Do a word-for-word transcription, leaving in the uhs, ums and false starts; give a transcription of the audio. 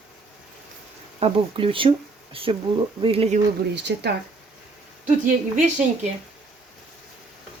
Або включу, щоб було вигляділо ближче. Так. Тут є і вишеньки.